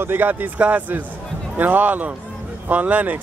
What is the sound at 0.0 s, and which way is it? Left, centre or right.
Speech, right.